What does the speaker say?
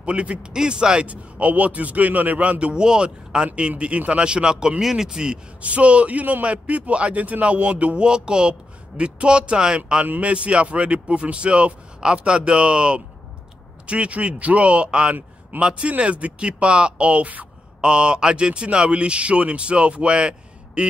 Prolific insight on what is going on around the world and in the international community. So, you know, my people, Argentina won the World Cup the third time, and Messi have already proved himself after the 3-3 draw, and Martinez, the keeper of Argentina, really shown himself where he